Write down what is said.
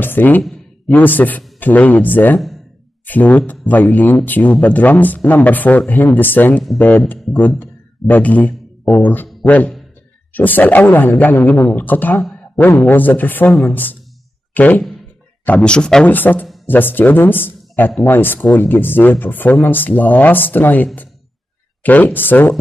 3، يوسف played the flute, violin, tuba, drums. Number 4، هند sang bad, good, badly or well. شوف السؤال الأول وهنرجع له نجيبه من القطعة. When was the performance? Okay. طب نشوف أول سطر. The students at my school give their performance last night. Okay, so.